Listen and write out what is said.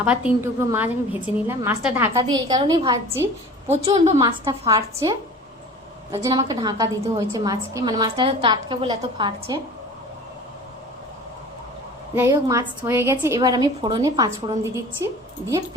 আবার 3 টুকরো মাছ আমি ভেজে নিলাম। মাছটা ঢাকা দিয়ে এই কারণেই ভাজছি, প্রচণ্ড মাছটা ফাটছে, তার জন্য আমাকে ঢাকা দিতে হয়েছে মাছকে, মানে মাছটা টাটকা বলে এত ফাটছে। যাই হোক, মাছ হয়ে গেছে। এবার আমি ফোড়নে 5 ফোড়ন দিয়ে দিচ্ছি, দিয়ে।